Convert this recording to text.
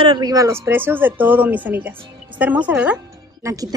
Arriba los precios de todo, mis amigas. Está hermosa, ¿verdad? Aquí